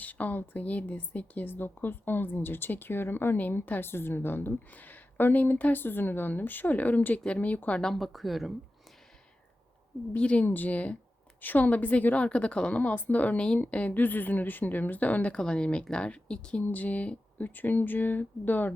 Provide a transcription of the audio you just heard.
6, 7, 8, 9, 10 zincir çekiyorum. Örneğimin ters yüzünü döndüm. Örneğimin ters yüzünü döndüm. Şöyle örümceklerime yukarıdan bakıyorum. Birinci, şu anda bize göre arkada kalan ama aslında örneğin düz yüzünü düşündüğümüzde önde kalan ilmekler. İkinci, üçüncü, dördüncü.